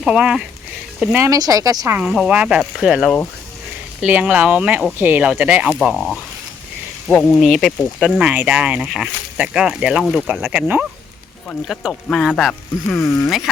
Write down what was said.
เพราะว่า คุณแม่ไม่ใช้กระชัง เพราะว่าแบบเผื่อเรา เลี้ยงแล้วไม่โอเค เราจะได้เอาบ่อ วงนี้ไปปลูกต้นไม้ได้นะคะ แต่ก็เดี๋ยวลองดูก่อนแล้วกันเนาะ ฝนก็ตกมาแบบไม่